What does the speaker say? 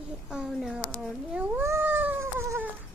Oh no, oh no.